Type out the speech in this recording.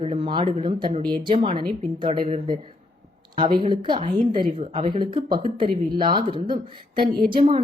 மாடுகளும் தன்னுடைய எஜமானனை பின்தொடர்கிறது. அவைகளுக்கு ஐந்தறிவு, அவைகளுக்கு பகுத்தறிவு இல்லாதிருந்தும் தன் எஜமான.